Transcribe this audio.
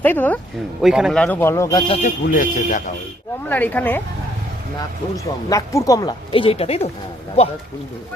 তাই তো দাদা? ওইখানে কমলারও বড় গাছ আছে, ফুল এসে দেখা ওই। কমলার এখানে নাগপুর কমলা। নাগপুর কমলা, এই যে এটা, তাই তো? হ্যাঁ, বাহ। ফুল।